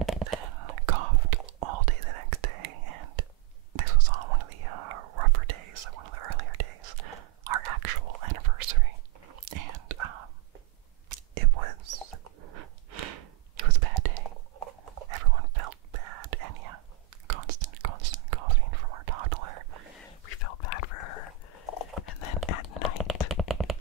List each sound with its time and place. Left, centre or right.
0.0 s whispering: right
20.2 s whispering: left